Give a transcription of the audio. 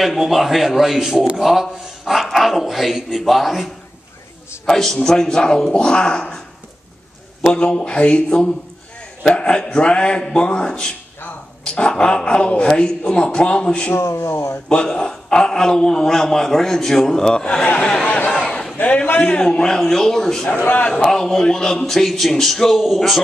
With my hand raised for God. I don't hate anybody. There's some things I don't like, but I don't hate them. That drag bunch, I don't hate them, I promise you. Oh, Lord. But I don't want them around my grandchildren. Uh-oh. Amen. You want them around yours? That's right. I don't want one of them teaching school.